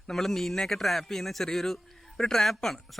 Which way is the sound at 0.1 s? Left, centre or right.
Centre.